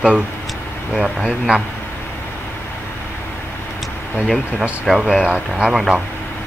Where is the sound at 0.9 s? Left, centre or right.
Centre.